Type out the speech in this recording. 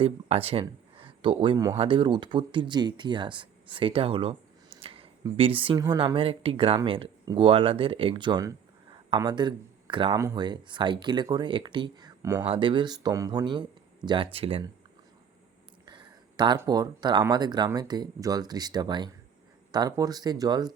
আছেন। তো ওই মহাদেবের উৎপত্তির যে ইতিহাস সেটা হলো, বীরসিংহ নামের একটি গ্রামের গোয়ালাদের একজন আমাদের গ্রাম হয়ে সাইকেলে করে একটি মহাদেবের স্তম্ভ নিয়ে যাচ্ছিলেন। তারপর তার আমাদের গ্রামেতে জল তেষ্টা পায়। তারপর সে জল।